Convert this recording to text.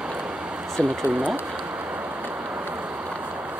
Cemetery map.